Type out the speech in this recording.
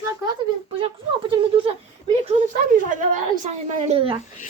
Казати, він спочатку, а потім не дуже. Він якщо не встав,